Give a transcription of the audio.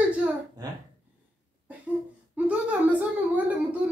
Eh? Mtoto amesema muende mtuni.